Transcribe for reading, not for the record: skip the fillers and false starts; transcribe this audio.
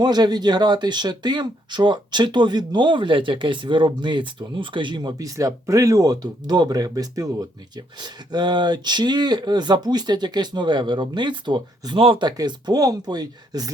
Може відіграти ще тим, що чи то відновлять якесь виробництво, ну, скажімо, після прильоту добрих безпілотників, чи запустять якесь нове виробництво, знов таки з помпою, з